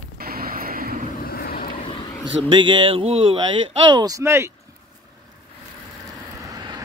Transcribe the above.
It's a big ass wood right here. Oh, a snake.